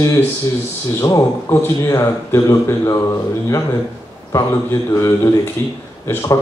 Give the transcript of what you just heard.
Ces gens ont continué à développer leur univers, mais par le biais de l'écrit. Et je crois.